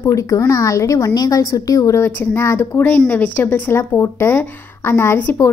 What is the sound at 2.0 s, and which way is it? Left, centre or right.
A woman's voice, left.